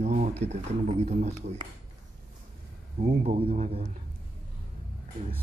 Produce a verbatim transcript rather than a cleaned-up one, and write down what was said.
No, hay que tratarlo un poquito más hoy. Un poquito más que.